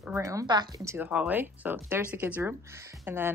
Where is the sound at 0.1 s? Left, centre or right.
Centre.